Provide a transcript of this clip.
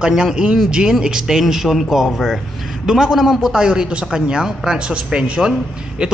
Kanyang engine extension cover. Dumako naman po tayo rito sa kanyang front suspension. Ito.